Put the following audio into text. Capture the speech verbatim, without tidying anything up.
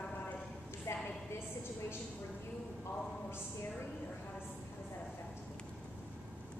About it. Does that make this situation for you all the more scary, or how does, how does that affect you?